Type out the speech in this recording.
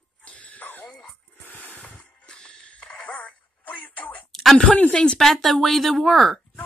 I'm putting things back the way they were.